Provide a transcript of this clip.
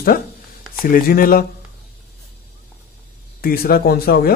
Selaginella. तीसरा कौन सा हो गया?